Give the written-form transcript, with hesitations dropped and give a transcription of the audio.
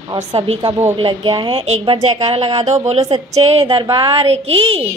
और सभी का भोग लग गया है। एक बार जयकारा लगा दो, बोलो सच्चे दरबार की।